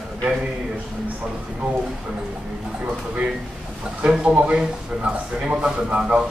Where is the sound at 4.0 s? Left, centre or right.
Centre.